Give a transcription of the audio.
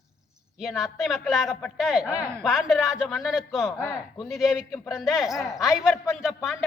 என் அத்தை மக்களாகப்பட்ட பாண்டுராஜ மன்னனுக்கும் குந்தி தேவிக்கும் பிறந்த ஐவர் பஞ்ச பாண்ட.